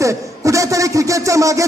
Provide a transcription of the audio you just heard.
कुठेतरी क्रिकेटच्या मागे.